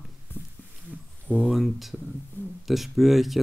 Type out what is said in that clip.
Und das spüre ich.